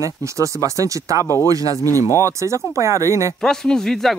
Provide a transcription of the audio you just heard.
Né? A gente trouxe bastante tábua hoje nas mini motos, vocês acompanharam aí, né? Próximos vídeos agora.